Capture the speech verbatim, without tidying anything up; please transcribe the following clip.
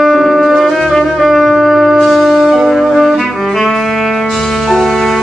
(no speech)